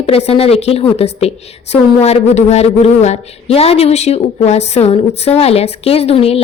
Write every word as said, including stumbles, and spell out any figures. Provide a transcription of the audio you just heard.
प्रसन्न देखील होत असते. सोमवार, बुधवार, गुरुवार या दिवशी उपवास, सण, उत्सव आल्यास केस धुणे.